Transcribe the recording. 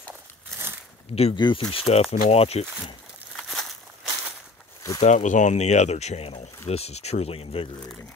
do goofy stuff and watch it. But that was on the other channel. This is truly invigorating.